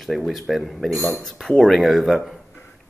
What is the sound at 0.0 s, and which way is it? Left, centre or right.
Speech, centre.